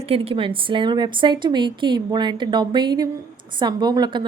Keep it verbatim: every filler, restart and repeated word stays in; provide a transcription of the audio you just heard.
എനിക്ക് മനസ്സിലായി. നമ്മൾ വെബ്സൈറ്റ് മേക്ക് ചെയ്യുമ്പോൾ അതിന്റെ ഡൊമൈനും സംഭവങ്ങളൊക്കെ.